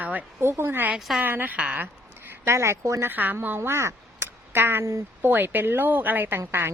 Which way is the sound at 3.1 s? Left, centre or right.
Right.